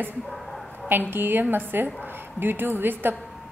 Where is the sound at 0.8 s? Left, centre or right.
Right.